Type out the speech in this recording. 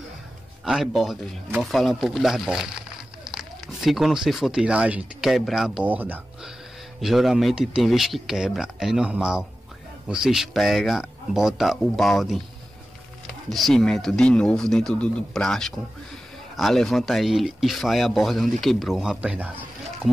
As bordas, gente. Vamos falar um pouco das bordas. Se quando você for tirar, gente, quebrar a borda, geralmente tem vezes que quebra, é normal. Vocês pegam, bota o balde de cimento de novo dentro do plástico, aí levanta ele e faz a borda onde quebrou um pedaço. Como